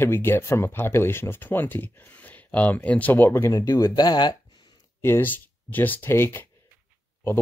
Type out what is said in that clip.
We get from a population of 20? And so what we're going to do with that is just take, well, the